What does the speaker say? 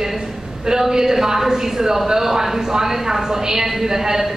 But it'll be a democracy, so they'll vote on who's on the council and who the head of the